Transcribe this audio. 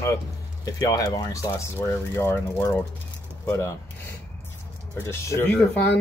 If y'all have orange slices wherever you are in the world, but they're just sugar. If you can find